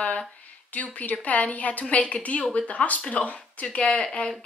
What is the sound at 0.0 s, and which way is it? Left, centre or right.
A woman's voice, left.